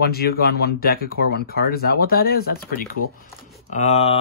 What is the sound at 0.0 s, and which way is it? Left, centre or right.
Speech, left.